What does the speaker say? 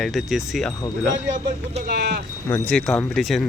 వచ్చేసి అహోబిల మంచి కాంపిటీషన్.